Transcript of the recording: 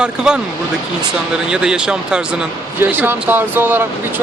Farkı var mı buradaki insanların ya da yaşam tarzının? Yaşam tarzı olarak birçok